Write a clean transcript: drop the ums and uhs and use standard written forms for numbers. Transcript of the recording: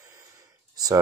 So